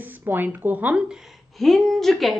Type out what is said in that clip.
इस पॉइंट को हम हिंज कहते।